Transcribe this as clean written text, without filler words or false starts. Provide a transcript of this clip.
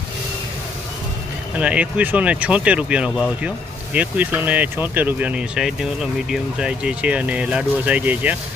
અને 2176 રૂપિયાનો ભાવ થયો. 2176 રૂપિયાની સાઇઝની મતલબ મીડિયમ સાઇઝ છે અને લાડવો સાઇઝ છે.